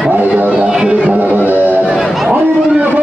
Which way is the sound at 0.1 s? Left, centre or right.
Right.